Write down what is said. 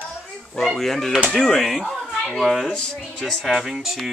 What we ended up doing was just having to